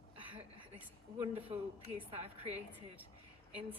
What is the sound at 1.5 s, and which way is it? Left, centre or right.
A woman's voice, right.